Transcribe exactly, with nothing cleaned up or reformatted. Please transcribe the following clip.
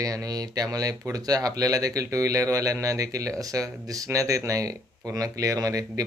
आणि त्यामुळे पुढचं आपल्याला देखील टू व्हीलरवाल्यांना देखील असं दिसण्यात येत नाही पूर्ण क्लिअरमध्ये.